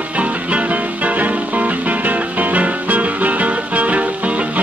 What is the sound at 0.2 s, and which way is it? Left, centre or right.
Music, right.